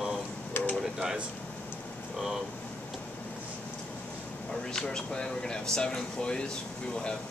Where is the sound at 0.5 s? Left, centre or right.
Left.